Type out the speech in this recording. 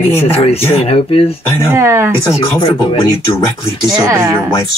That's what he's saying hope is. I know. Yeah. It's uncomfortable when you directly disobey your wife's